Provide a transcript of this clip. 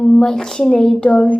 Makineyi dövdü.